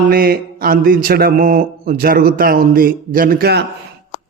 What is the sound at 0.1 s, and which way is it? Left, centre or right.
Speech, right.